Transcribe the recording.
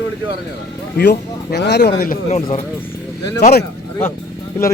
അയ്യോ, ഞങ്ങളാരും പറഞ്ഞില്ല. എന്നുണ്ട് സാറേ? സാറേ, ആ ഇല്ല.